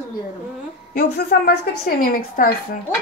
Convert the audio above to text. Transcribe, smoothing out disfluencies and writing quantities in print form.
Yoksa sen başka bir şey mi yemek istersin?